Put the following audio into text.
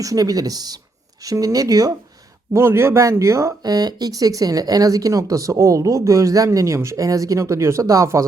Düşünebiliriz. Şimdi ne diyor? Bunu diyor ben diyor x ekseniyle en az iki noktası olduğu gözlemleniyormuş. En az iki nokta diyorsa daha fazla.